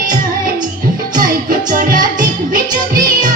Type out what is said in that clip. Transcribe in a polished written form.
আয়। হাই গো তোরা দেখবি যদি।